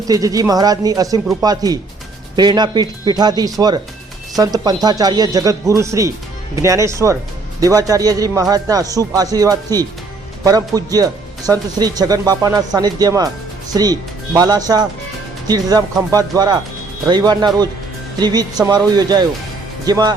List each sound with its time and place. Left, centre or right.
0.1 s speech: centre